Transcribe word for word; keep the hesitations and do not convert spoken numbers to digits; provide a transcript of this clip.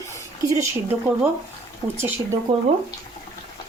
কিছুটা সিদ্ধ করব, উচ্ছে সিদ্ধ করব।